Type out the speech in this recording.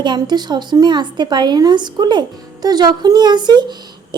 আমি তো সবসময় আসতে পারি না স্কুলে, তো যখনই আসি।